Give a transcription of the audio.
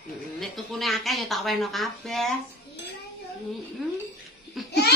Nek tukune akeh ya tak wehno kabeh.